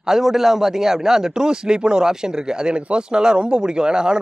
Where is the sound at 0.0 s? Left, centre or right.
Centre.